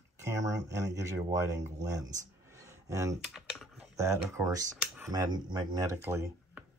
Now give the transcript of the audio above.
camera, and it gives you a wide angle lens. And that, of course, magnetically